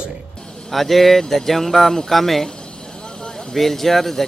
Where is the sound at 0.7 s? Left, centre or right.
Centre.